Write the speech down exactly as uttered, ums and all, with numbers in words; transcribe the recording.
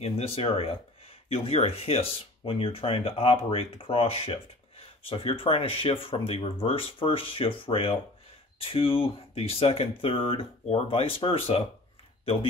In this area, you'll hear a hiss when you're trying to operate the cross shift. So if you're trying to shift from the reverse first shift rail to the second, third, or vice versa, there'll be